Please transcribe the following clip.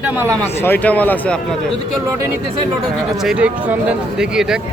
মাল আমাদের। 6টা মাল আছে আপনাদের। যদি কেউ লটে নিতে চায় লটে দিতে। আচ্ছা, এটা একটু টান দেন দেখি এটা।